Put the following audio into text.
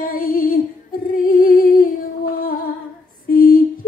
Riwa.